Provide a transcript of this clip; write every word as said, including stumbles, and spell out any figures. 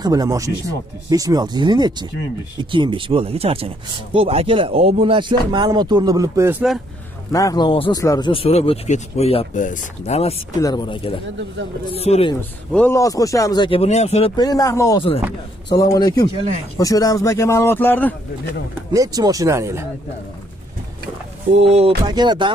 Bilan mashinangiz? besh ming olti yuz. besh ming olti yuz. Yili nechi? ikki ming besh. ikki ming besh bo'ldi, aka, charchamang. Xo'p, akalar, obunachilar ma'lumot o'rnida bilib qo'yasizlar. Narx navosini sizlar uchun so'rab o'tib ketib qo'yyapmiz. Damas bor akalar. So'raymiz. Bo'ldi, hozir qo'shamiz aka. Buni ham so'rab bering narx navosini. Assalomu alaykum. Qo'shaveramizmi aka ma'lumotlarni? Nechi mashinani? Xo'p, akalar.